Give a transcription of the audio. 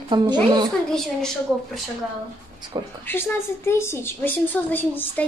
Там уже Знаете, сколько я сегодня шагов прошагала? Сколько? 16 881.